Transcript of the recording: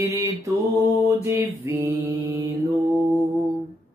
Espírito Divino.